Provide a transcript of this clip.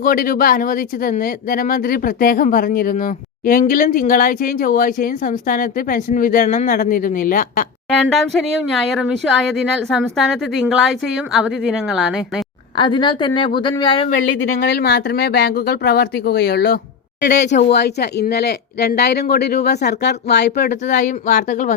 കോടി രൂപ അനുവദിച്ചതെന്ന് ധനമന്ത്രി പ്രത്യേകം പറഞ്ഞിരുന്നു. എങ്കിലും തിങ്കളാഴ്ചയും ചൊവ്വാഴ്ചയും സംസ്ഥാനത്ത് പെൻഷൻ വിതരണം നടന്നിരുന്നില്ല. രണ്ടാം ശനിയും ഞായറും വിഷു ആയതിനാൽ സംസ്ഥാനത്ത് തിങ്കളാഴ്ചയും അവധി ദിനങ്ങളാണ്. അതിനാൽ തന്നെ ബുധൻ, വ്യാഴം, വെള്ളി ദിനങ്ങളിൽ മാത്രമേ ബാങ്കുകൾ പ്രവർത്തിക്കുകയുള്ളൂ. ഇതിനിടെ ചൊവ്വാഴ്ച ഇന്നലെ 2000 കോടി രൂപ സർക്കാർ വായ്പ എടുത്തതായും വാർത്തകൾ.